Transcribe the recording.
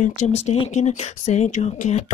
You're mistaken, say you can't.